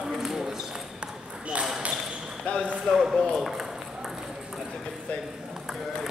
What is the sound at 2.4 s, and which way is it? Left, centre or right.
Speech, left.